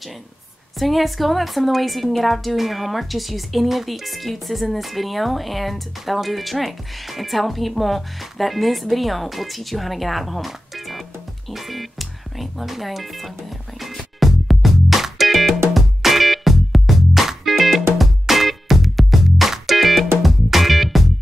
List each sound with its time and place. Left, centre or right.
0.7 s a woman's voice: centre
11.5 s music: centre